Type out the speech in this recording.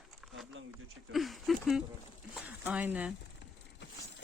Ablam video çekiyor. Aynen.